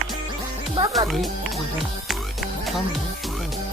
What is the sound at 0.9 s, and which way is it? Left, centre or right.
Music, centre.